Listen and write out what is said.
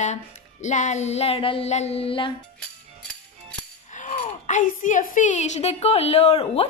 La la la la la. I see a fish, the color. What?